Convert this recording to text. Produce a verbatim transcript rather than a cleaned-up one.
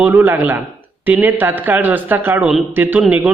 बोलू लागला. तिने तात्काळ रस्ता काढून तिथून निघून.